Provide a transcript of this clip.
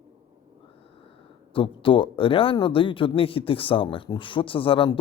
Тобто реально дають одних і тих самих. Ну що це за рандом?